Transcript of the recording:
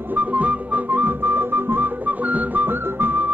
(no speech)